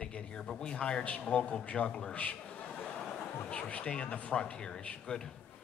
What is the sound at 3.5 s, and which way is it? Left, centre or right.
A man's voice, left.